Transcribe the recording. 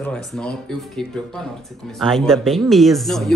Celular, senão eu fiquei preocupado na hora que você começou. Ainda bem mesmo. Não, e